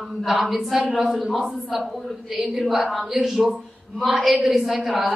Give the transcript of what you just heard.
عم بيتصرف، ال muscles تبعوله بتلاقيه كل وقت عم يرجف، ما قادر يسيطر على.